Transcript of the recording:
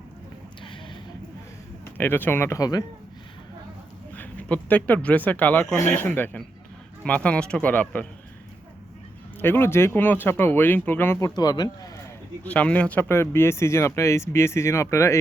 এটা হচ্ছে ওনাটা হবে। প্রত্যেকটা ড্রেসের কালার কম্বিনেশন দেখেন, মাথা নষ্ট করা আপনার। এগুলো যে কোনো হচ্ছে আপনার ওয়েডিং প্রোগ্রামে পড়তে পারবেন। সামনে হচ্ছে আপনার বিয়ে সিজন, আপনার এই বিয়ে সিজনে আপনারা এই